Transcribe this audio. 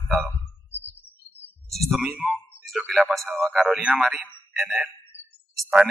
Pues esto mismo es lo que le ha pasado a Carolina Marín en el Spanish.